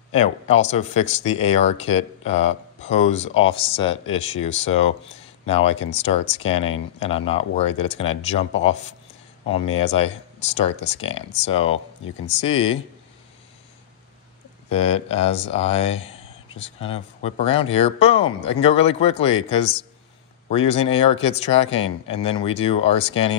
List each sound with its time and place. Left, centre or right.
0.1 s speech: centre
9.8 s speech: centre
11.7 s speech: left
12.4 s speech: centre
14.7 s speech: centre